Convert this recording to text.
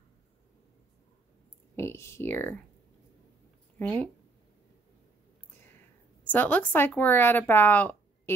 Right here, right? So it looks like we're at about